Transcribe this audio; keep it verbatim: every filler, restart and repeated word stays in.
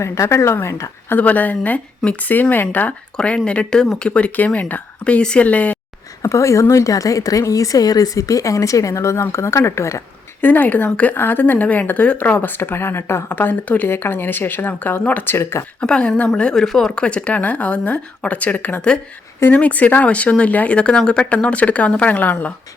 വേണ്ട, വെള്ളവും വേണ്ട, അതുപോലെ തന്നെ മിക്സിയും വേണ്ട, കുറേ എണ്ണയിലിട്ട് മുക്കി പൊരിക്കുകയും വേണ്ട. അപ്പോൾ ഈസി അല്ലേ? അപ്പോൾ ഇതൊന്നും ഇല്ലാതെ ഇത്രയും ഈസിയായ റെസിപ്പി എങ്ങനെ ചെയ്യണമെന്നുള്ളത് നമുക്കൊന്ന് കണ്ടിട്ട് വരാം. ഇതിനായിട്ട് നമുക്ക് ആദ്യം തന്നെ വേണ്ടത് ഒരു റോബസ്റ്റ് പഴമാണ് കേട്ടോ. അപ്പോൾ അതിന്റെ തൊലിയെ കളഞ്ഞതിന് ശേഷം നമുക്ക് അതൊന്ന് ഉടച്ചെടുക്കാം. അപ്പോൾ അങ്ങനെ നമ്മൾ ഒരു ഫോർക്ക് വെച്ചിട്ടാണ് അതൊന്ന് ഉടച്ചെടുക്കണത്. ഇതിന് മിക്സിയുടെ ആവശ്യമൊന്നുമില്ല, ഇതൊക്കെ നമുക്ക് പെട്ടെന്ന് ഉടച്ചെടുക്കാവുന്ന പഴങ്ങളാണല്ലോ.